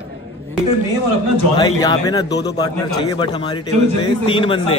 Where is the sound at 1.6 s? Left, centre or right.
Centre.